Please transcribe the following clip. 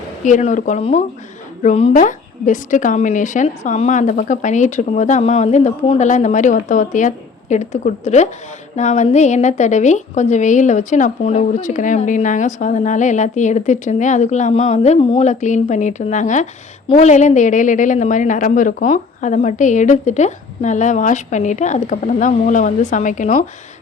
கீரனூர் குழம்பும் ரொம்ப best combination. So அம்மா அந்த பக்கம் பண்ணிகிட்டு இருக்கும்போது அம்மா வந்து இந்த பூண்டெல்லாம் இந்த மாதிரி ஒத்த ஒத்தையாக எடுத்து கொடுத்துட்டு நான் வந்து எண்ணெய் தடவி கொஞ்சம் வெயிலில் வச்சு நான் பூண்டை உரிச்சுக்கிறேன் அப்படின்னாங்க. ஸோ அதனால் எல்லாத்தையும் எடுத்துகிட்டு இருந்தேன். அதுக்குள்ளே அம்மா வந்து மூளை க்ளீன் பண்ணிகிட்டு இருந்தாங்க. மூளையில் இந்த இடையில இடையில இந்த மாதிரி நரம்பு இருக்கும், அதை மட்டும் எடுத்துகிட்டு நல்லா வாஷ் பண்ணிவிட்டு அதுக்கப்புறம் தான் மூளை வந்து சமைக்கணும்.